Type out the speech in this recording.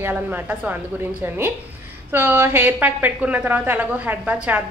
చేయాలన్నమాట. సో అందు గురించి అని. So hair pack పెట్టుకున్న తర్వాత ఎలాగో హెడ్ బాత్ చేద్దాం.